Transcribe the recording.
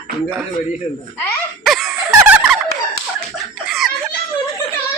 തിങ്കളാഴ്ച പരീക്ഷ ഉണ്ട്.